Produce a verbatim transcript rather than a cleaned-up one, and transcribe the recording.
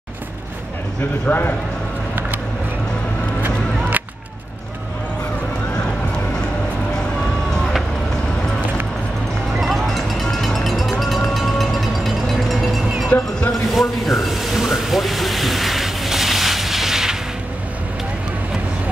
And it's in the track. Jump at seventy-four meters, two hundred forty-three feet.